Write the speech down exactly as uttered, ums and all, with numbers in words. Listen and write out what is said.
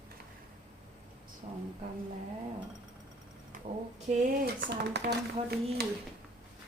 สองกรัมแล้ว โอเคสามกรัมพอดี